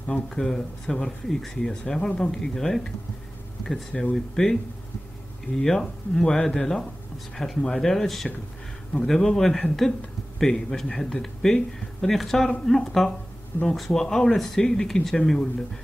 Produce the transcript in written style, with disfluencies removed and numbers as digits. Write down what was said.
Donc 0 في x هي 0، donc y كتساوي b هي معادلة، أصبحت المعادلة على هذا الشكل. Donc دابا بغي نحدد P، باش نحدد P غادي نختار نقطة، donc soit A ولا C اللي كينتميو.